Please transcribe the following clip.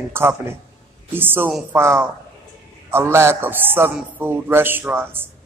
Company, he soon found a lack of Southern food restaurants.